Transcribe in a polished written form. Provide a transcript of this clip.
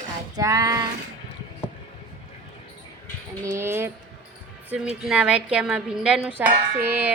આ ચા અને સુમિતના વાટક્યામાં ભીંડાનું શાક છે.